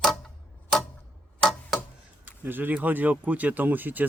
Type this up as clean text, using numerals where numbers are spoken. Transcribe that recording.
Jeżeli chodzi o kucie, to musicie